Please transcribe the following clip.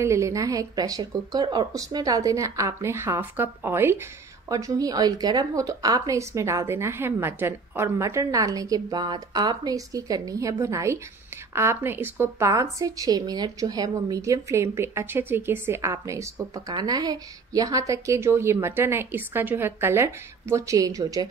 ले लेना है एक प्रेशर कुकर और उसमें डाल देना है आपने half cup oil. और जो ही ऑयल गर्म हो तो आपने इसमें डाल देना है मटन। और मटन डालने के बाद आपने इसकी करनी है भुनाई। आपने इसको 5 से 6 मिनट जो है वो मीडियम फ्लेम पे अच्छे तरीके से आपने इसको पकाना है, यहाँ तक कि जो ये मटन है इसका जो है कलर वो चेंज हो जाए।